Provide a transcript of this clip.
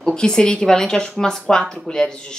O que seria equivalente, acho que umas 4 colheres de